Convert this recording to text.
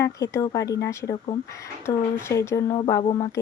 খেতেও পারি না সেরকম। তো সেই জন্য বাবু মাকে।